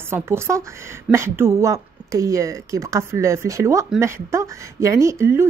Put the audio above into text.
100%، ما حدو هو كيبقى في الحلوة، ما حدا يعني اللوز.